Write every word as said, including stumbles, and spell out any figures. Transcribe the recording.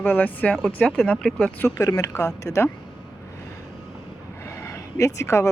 От взяти, наприклад, супермеркати, да? Я цікавилася.